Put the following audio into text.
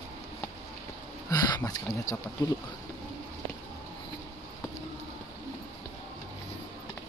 Maskernya copot dulu.